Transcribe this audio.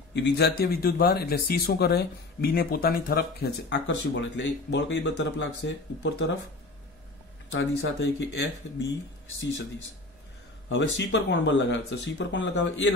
એ વિજાતીય વિદ્યુત ભાર, એટલે સી શું કરે? બી ને પોતાની તરફ ખેંચે, આકર્ષી બળ. એટલે એ બળ કઈ તરફ લાગશે? ઉપર તરફ. તો આ દિશા થઈ કે F B C સદિશ. હવે સી પર કોણ બળ લગાવે? તો સી પર કોણ લગાવે? એ.